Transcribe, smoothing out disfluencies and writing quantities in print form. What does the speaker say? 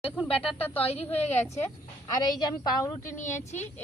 দেখুন ব্যাটারটা তৈরি হয়ে গেছে। আর এই যে আমি পাউরুটি নিয়েছি,